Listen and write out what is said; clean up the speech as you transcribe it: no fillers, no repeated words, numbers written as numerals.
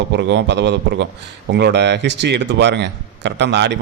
இருக்கும், பதபதப்பு இருக்கும். உங்களோட ஹிஸ்ட்ரி எடுத்து பாருங்கள். கரெக்டாக அந்த ஆடி.